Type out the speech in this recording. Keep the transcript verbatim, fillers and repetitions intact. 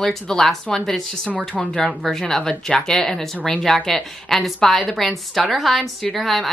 To the last one, but it's just a more toned down version of a jacket, and it's a rain jacket, and it's by the brand Stutterheim, Stutterheim.